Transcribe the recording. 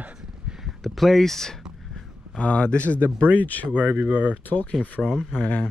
The place, this is the bridge where we were talking from.